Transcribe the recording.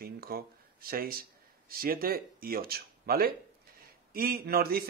5, 6, 7 y 8, ¿vale? Y nos dice